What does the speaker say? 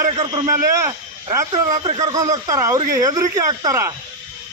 ಕಾರ್ಯಕರ್ತರ ಮೇಲೆ ರಾತ್ರಿ ರಾತ್ರಿ ಕರ್ಕೊಂಡು ಹೋಗ್ತಾರ, ಅವ್ರಿಗೆ ಹೆದರಿಕೆ ಆಗ್ತಾರ.